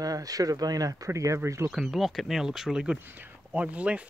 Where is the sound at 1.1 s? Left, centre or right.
Right.